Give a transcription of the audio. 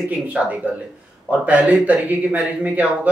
King शादी कर ले। और पहले तरीके की मैरिज में क्या होगा?